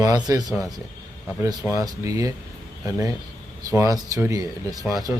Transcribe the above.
શ્વાસે શ્વાસે આપણે શ્વાસ લઈએ અને શ્વાસ છોડીએ, એટલે શ્વાસો.